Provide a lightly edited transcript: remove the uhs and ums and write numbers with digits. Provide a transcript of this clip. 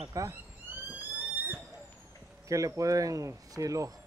Acá que le pueden, si los